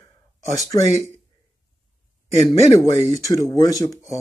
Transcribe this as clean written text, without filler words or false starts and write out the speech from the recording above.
astray in many ways to the worship